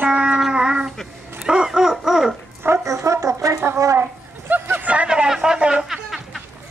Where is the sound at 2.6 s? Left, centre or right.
Right.